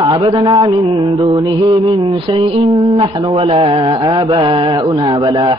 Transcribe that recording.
عبدنا من دونه من شيء نحن ولا آباؤنا ولا.